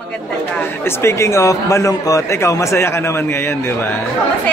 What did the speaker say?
Maganda siya. Speaking of malungkot, ikaw masaya ka naman ngayon, di ba? Masaya.